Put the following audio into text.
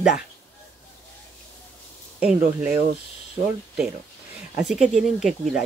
En los Leos solteros. Así que tienen que cuidar.